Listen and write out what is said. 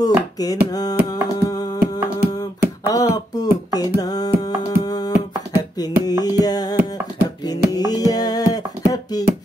के नाम, आपके नाम। Happy New Year, Happy New Year, Happy.